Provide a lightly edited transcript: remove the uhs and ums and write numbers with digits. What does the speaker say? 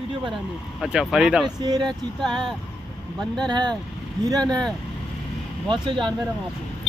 Video बनाने। अच्छा, फरीदाबाद। शेर है, चीता है, बंदर है, हिरन है, बहुत से जानवर है वहाँ पे।